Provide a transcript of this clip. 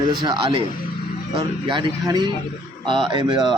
निदर्शनास आले तर या ठिकाणी.